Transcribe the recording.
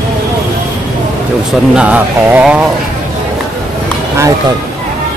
Chợ Đồng Xuân là có hai tầng.